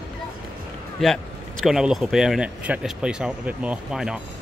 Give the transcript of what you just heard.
Yeah, let's go and have a look up here, innit? Check this place out a bit more. Why not?